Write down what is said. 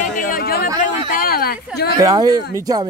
Yo me preguntaba. Pero ahí, Micha.